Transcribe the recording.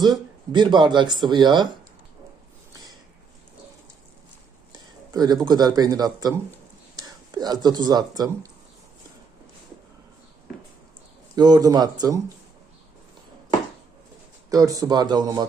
Bir bardak sıvı yağ. Böyle bu kadar peynir attım. Biraz da tuz attım. Yoğurdumu attım. 4 su bardağı unumu.